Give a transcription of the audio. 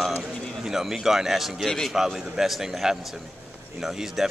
You know, me guarding Ashton Gibbs is probably the best thing that happened to me. You know, he's definitely